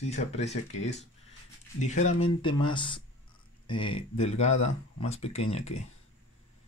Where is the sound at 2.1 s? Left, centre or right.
Centre.